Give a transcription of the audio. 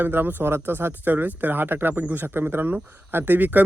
मित्रांनो स्वराजचा 744, तर हा ट्रॅक्टर आपण घेऊ शकता मित्रांनो आणि ते बी कमी.